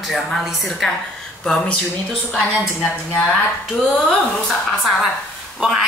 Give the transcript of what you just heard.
Dramalisirkan bahwa Miss Yuni itu sukanya jengat-jengat, aduh, rusak pasaran. Wong.